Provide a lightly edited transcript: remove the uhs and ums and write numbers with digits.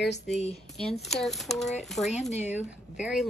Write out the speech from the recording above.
Here's the insert for it, brand new, very